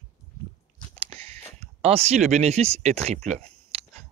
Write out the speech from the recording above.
Ainsi, le bénéfice est triple.